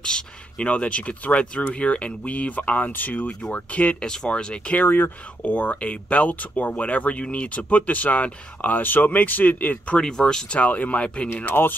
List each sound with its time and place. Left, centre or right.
0.0 s speech: centre
4.7 s speech: left
9.9 s speech: centre
11.6 s speech: left